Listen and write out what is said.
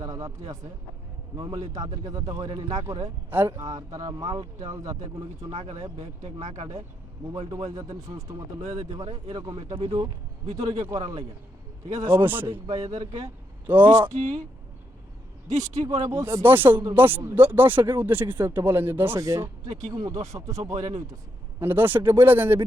যারা যাত্রী আছে নর্মালি তাদেরকে যাতে হয়রানি না করে, আর তারা মাল টাল যাতে কোনো কিছু না করে, ব্যাগ ট্যাগ না কাটে, মোবাইল টোবাইল যাতে সমস্ত মতো লয়ে যেতে পারে, এরকম একটা ভিডিও ভিতরে গিয়ে করার লাগে, ঠিক আছে? অবশ্যই। সাংবাদিক ভাইদেরকে তো দৃষ্টি করে বলছি, দর্শকের উদ্দেশ্যে কিছু একটা বলেন যে দর্শকে দর্শককে কি কমু, দর্শক তো সব হয়রানি হইতেছে। মানে দর্শককে বলে দেন যে।